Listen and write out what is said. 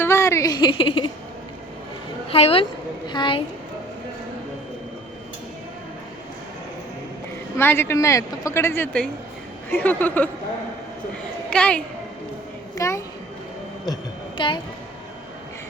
भारी. हाय बोल, हाय. माझ्याकडे नाही येत, पप्पाकडेच येतोय. काय काय काय?